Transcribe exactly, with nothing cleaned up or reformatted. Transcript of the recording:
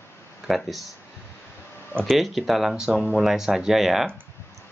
Gratis. Oke, kita langsung mulai saja ya.